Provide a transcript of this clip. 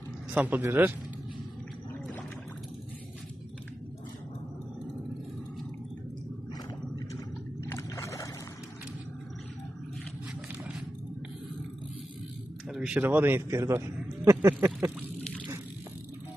Sam podbierzesz? Żeby się do wody nie wpierdolił.